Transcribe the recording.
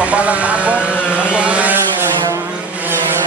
Pembalap Ambon.